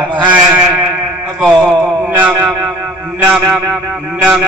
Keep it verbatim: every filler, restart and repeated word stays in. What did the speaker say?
Hai một năm năm năm.